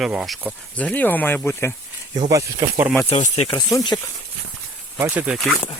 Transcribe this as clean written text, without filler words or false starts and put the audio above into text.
Важко. Взагалі його має бути, його батьківська форма — це ось цей красунчик. Бачите, який.